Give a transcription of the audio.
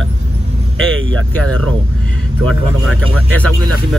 Ella queda de rojo. Yo voy tomando con aquella mujer. Esa Willa sí me